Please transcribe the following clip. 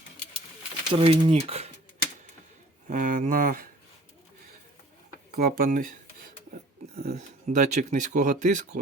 Тройник на клапан, датчик низького тиску.